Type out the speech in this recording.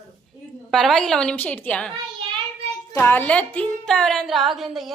ಪರವಾಗಿಲ್ಲ, ಒಂದು ನಿಮಿಷ ಇರ್ತೀಯಾ? ತಲೆ ತಿಂತಾವ್ರೆ ಅಂದ್ರೆ ಆಗ್ಲಿಂದ.